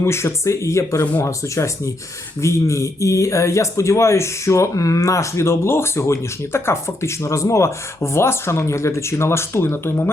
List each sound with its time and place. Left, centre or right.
0.0 s speech: left